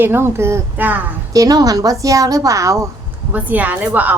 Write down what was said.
นงถือ จ้า เจนงหันบ่เสียวหรือเปล่า บ่เสียเลยบ่เอา